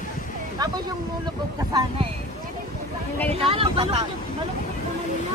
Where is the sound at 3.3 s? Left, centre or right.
Right.